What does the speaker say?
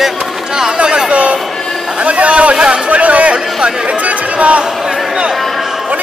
괜찮아, 안 걸려. 안 걸려, 이거 안 걸려. 걸리는 거 아니야. 왼쪽에 주지 마.